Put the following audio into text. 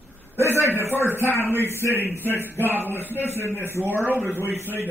This ain't the first time we've seen such godlessness in this world as we see.